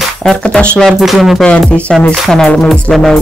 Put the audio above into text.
Arkadaşlar, videomu beğendiyseniz kanalımı izlemeyi